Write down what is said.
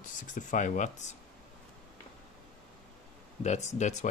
65 watts. That's why.